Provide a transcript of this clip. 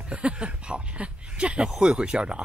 好，慧慧校长。